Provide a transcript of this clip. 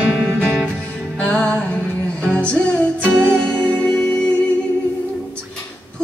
I hesitate.